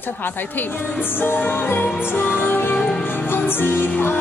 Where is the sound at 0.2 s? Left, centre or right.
Left.